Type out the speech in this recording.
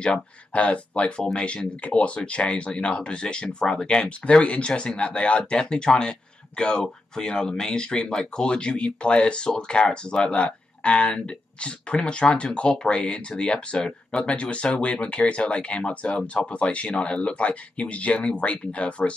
Jump, her like formation also changed, like, you know, her position throughout the games. Very interesting that they are definitely trying to go for, you know, the mainstream, like Call of Duty players sort of characters like that, and just pretty much trying to incorporate it into the episode. Not to mention, it was so weird when Kirito like came up to top of like Shinon, it looked like he was generally raping her for a